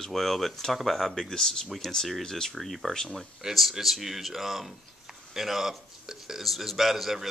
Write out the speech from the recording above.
As well, but talk about how big this weekend series is for you personally. It's huge. As bad as every